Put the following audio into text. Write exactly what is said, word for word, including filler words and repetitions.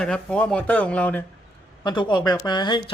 นะครับ เพราะว่ามอเตอร์ของเราเนี่ย มันถูกออกแบบมาให้